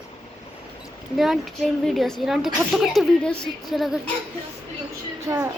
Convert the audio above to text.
ఇలాంటి train videos, ఇలాంటి కొత్త కొత్త వీడియోస్ వచ్చేలాగా.